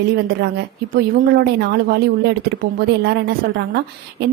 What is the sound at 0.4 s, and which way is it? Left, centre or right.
Speech, right.